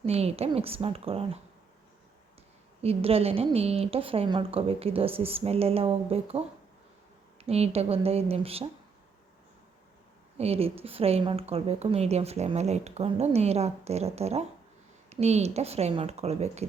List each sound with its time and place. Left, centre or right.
0.0 s speech: right
2.8 s speech: right
7.4 s speech: right
10.3 s speech: right